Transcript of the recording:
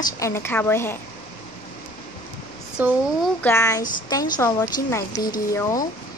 And a cowboy hat. So guys, thanks for watching my video.